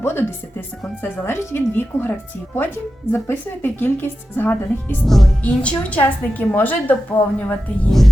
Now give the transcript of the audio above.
Або до 10 секунд, це залежить від віку гравців. Потім записуєте кількість згаданих історій. Інші учасники можуть доповнювати їх.